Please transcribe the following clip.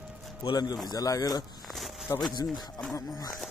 पोल्यान्डको भिजा लागेर तपाईँ जुन।